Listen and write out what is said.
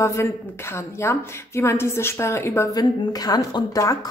Überwinden kann, ja, wie man diese Sperre überwinden kann. Und da